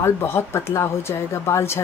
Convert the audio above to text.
बाल बहुत पतला हो जाएगा, बाल झड़।